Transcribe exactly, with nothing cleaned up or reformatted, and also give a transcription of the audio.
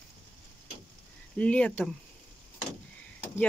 Летом я